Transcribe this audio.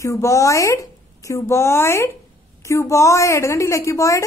Cuboid, cuboid, cuboid. കണ്ടില്ലേ cuboid?